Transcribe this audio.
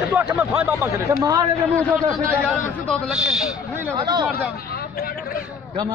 توں آکھ میں بھائی بابا کرے۔ تے مار دے منہ توں۔ یار، دودھ لگے نہیں لگدا، چھڈ جا۔